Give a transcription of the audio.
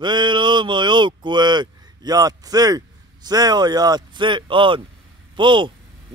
Meidän oma joukkue, jatsi, se on jatsi on.